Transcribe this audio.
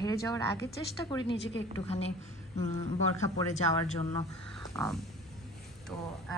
বাইরে যাওয়ার আগে চেষ্টা করি নিজেকে একটুখানি বোরখা পরে যাওয়ার জন্য। তো।